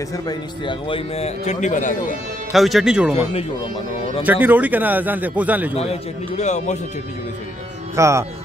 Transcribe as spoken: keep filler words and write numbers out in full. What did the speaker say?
یاسر بھائی نشته، هغه وایي مې چټنی بنا دوه. ښه، چټنی جوړوم. چټنی جوړوم نو چټنی روړي کنه، ځان ته کو ځان له جوړي. چټنی جوړي او مشه چټنی جوړي سړي. ښه.